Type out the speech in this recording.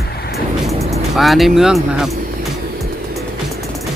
ปลาในเมืองนะครับ